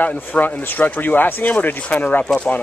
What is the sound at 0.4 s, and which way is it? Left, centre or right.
Speech, left.